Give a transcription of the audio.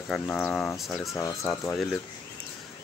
करना, 7:30 वाजलेत.